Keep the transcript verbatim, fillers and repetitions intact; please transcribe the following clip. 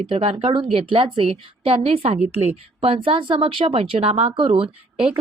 वितरकांकडून घेतल्याचे त्यांनी सांगितले. पंचांसमक्ष पंचनामा करून एक.